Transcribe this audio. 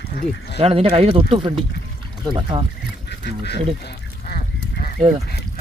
ഞാൻ നിന്റെ കയ്യിൽ തൊട്ട് ഫ്രണ്ടി. ആ, എട്. ഏതാ?